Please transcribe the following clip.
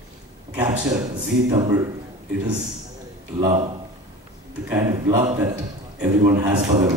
Capture Zee Tamil, it is love. The kind of love that everyone has for their